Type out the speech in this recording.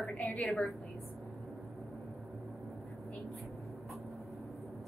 Perfect. And your date of birth, please. Thank you.